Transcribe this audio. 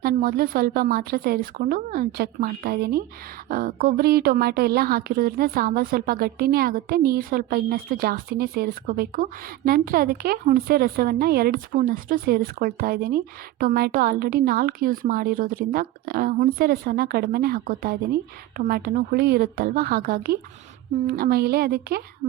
ನಾನು ಮೊದಲು ಸ್ವಲ್ಪ ಮಾತ್ರ ಸೇರಿಸ್ಕೊಂಡು ಚೆಕ್ ಮಾಡ್ತಾಯಿದ್ದೀನಿ. ಕೊಬ್ಬರಿ, ಟೊಮ್ಯಾಟೊ ಎಲ್ಲ ಹಾಕಿರೋದ್ರಿಂದ ಸಾಂಬಾರು ಸ್ವಲ್ಪ ಗಟ್ಟಿನೇ ಆಗುತ್ತೆ. ನೀರು ಸ್ವಲ್ಪ ಇನ್ನಷ್ಟು ಜಾಸ್ತಿನೇ ಸೇರಿಸ್ಕೋಬೇಕು. ನಂತರ ಅದಕ್ಕೆ ಹುಣಸೆ ರಸವನ್ನು 2 ಸ್ಪೂನಷ್ಟು ಸೇರಿಸ್ಕೊಳ್ತಾ ಇದ್ದೀನಿ. Tomato already 4 use ಮಾಡಿರೋದ್ರಿಂದ ಹುಣಸೆ ರಸವನ್ನು ಕಡಿಮೆನೇ ಹಾಕ್ಕೋತಾ ಇದ್ದೀನಿ. ಟೊಮ್ಯಾಟೊನು ಹುಳಿ ಇರುತ್ತಲ್ವ, ಹಾಗಾಗಿ. ಆಮೇಲೆ ಅದಕ್ಕೆ.